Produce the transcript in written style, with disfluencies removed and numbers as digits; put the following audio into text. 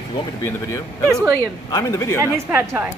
If you want me to be in the video. There's William. I'm in the video now. And his pad thai.